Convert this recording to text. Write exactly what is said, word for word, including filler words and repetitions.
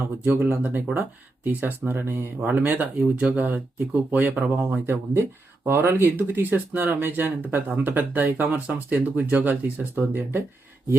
ఉద్యోగులందరినీ కూడా తీసేస్తున్నారని వాళ్ళ మీద ఈ ఉద్యోగ ఎక్కువ పోయే ప్రభావం అయితే ఉంది. ఓవరాల్గా ఎందుకు తీసేస్తున్నారు అమెజాన్, ఇంత పెద్ద అంత పెద్ద ఈ కామర్స్ సంస్థ ఎందుకు ఉద్యోగాలు తీసేస్తుంది అంటే?